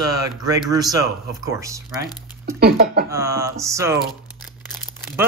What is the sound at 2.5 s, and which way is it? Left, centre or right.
Speech, right.